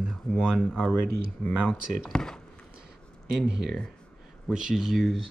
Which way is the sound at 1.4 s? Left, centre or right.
Left.